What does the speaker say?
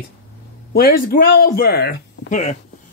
Where's Grover?